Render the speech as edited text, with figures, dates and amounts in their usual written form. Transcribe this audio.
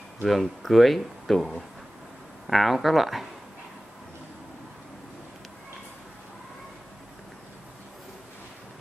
Giường cưới, tủ áo các loại.